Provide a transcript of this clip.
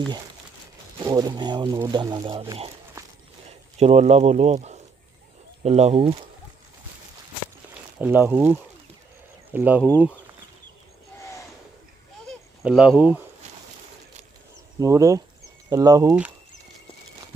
है और मैं वो नूर डालना डाल रहे हैं। चलो अल्लाह बोलो अब, अल्लाहू अल्लाहू अल्लाहू अल्लाहू नूर अल्लाहू।